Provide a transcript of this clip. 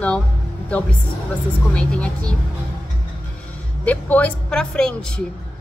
Não. Então eu preciso que vocês comentem aqui. Depois, pra frente,